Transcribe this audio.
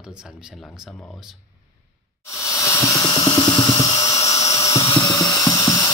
Es halt ein bisschen langsamer aus.